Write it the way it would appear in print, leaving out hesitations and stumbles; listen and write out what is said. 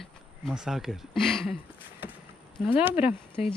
Masaker. No dobra, to idziemy.